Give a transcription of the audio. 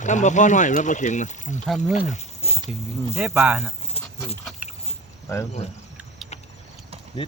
ทำบ่พอหน่อยแล้วบ่เข่งนะ ทำด้วยนะ เฮ้ปลาน่ะ ไป